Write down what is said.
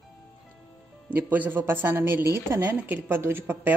Depois eu vou passar na Melitta, né, naquele coador de papel.